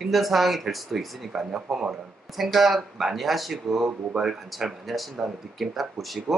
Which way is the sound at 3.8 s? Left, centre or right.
Centre.